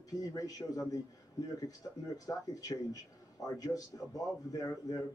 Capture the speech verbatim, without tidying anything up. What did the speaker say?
P E ratios on the New York, New York Stock Exchange are just above their, their.